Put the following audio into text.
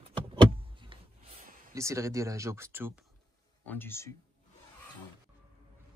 Les selleries ديالها جاو بالثوب en tissu. زوين.